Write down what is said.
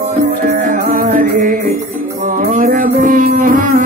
हरे मोर।